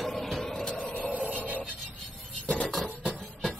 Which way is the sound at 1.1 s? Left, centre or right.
Right.